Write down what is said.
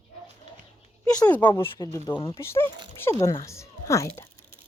Пішли з бабушкою додому. Пішли? Пішли до нас. Гайда.